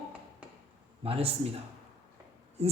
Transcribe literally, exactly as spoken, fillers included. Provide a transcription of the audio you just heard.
말했습니다.